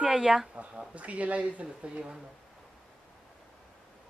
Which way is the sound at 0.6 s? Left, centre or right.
Right.